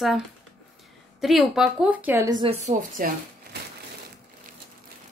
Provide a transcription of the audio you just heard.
Три упаковки Alize Softy.